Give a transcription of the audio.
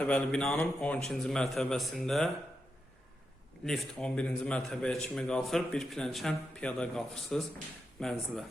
Mərtəbəli binanın 12-ci mərtəbəsində lift 11-ci mərtəbəyə kimi qalxır. Bir pilləkən piyada qalxırsınız mənzilə.